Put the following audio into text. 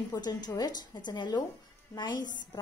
Put into it. It's an yellow, nice.